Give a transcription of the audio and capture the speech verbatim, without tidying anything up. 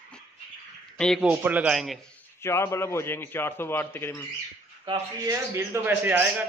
एक वो ऊपर लगाएंगे, चार बल्ब हो जाएंगे, चार सौ वाट तकरीबन काफ़ी है। बिल तो वैसे आएगा।